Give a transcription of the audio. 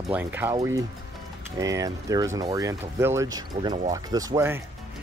Langkawi, and there is an Oriental village. We're gonna walk this way.